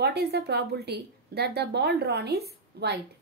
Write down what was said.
What is the probability that the ball drawn is white?